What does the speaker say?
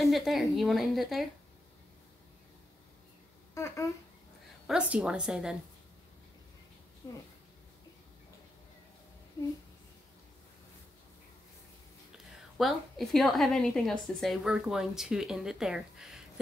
End it there. You want to end it there? Uh-uh. What else do you want to say then? Well, if you don't have anything else to say, we're going to end it there.